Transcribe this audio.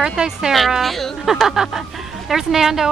Birthday, Sarah. Thank you. There's Nando.